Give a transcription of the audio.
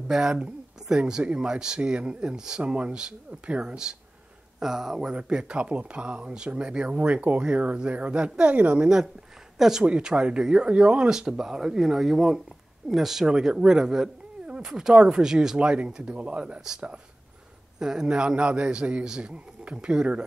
Bad things that you might see in someone's appearance, whether it be a couple of pounds or maybe a wrinkle here or there. That you know, I mean, that's what you try to do. You're honest about it. You know, you won't necessarily get rid of it. Photographers use lighting to do a lot of that stuff. And nowadays they use a computer.